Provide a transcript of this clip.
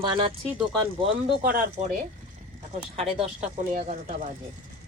বানাচ্ছি দোকান বন্ধ করার পরে, এখন 10:30 10:45 বাজে।